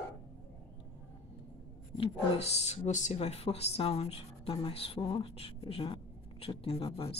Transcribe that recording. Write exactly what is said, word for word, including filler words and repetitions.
Depois, você vai forçar onde tá mais forte, já, já tendo a base.